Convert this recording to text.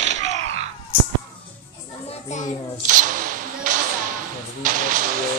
Perdimos. Perdimos.